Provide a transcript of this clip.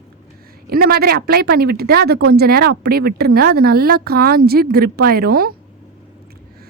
இந்த மாதிரி அப்ளை பண்ணி விட்டுட்டு அதை கொஞ்ச நேரம் அப்படியே விட்டுருங்க. அது நல்லா காஞ்சு கிரிப் ஆயிரும்.